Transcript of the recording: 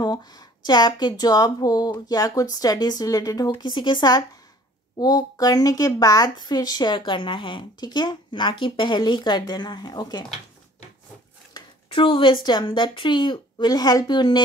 हो, चाहे आपके जॉब हो या कुछ स्टडीज रिलेटेड हो, किसी के साथ वो करने के बाद फिर शेयर करना है, ठीक है, ना कि पहले ही कर देना है। Okay, true wisdom, the tree will help you.